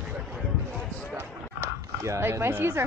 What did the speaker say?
Yeah, like my skis are.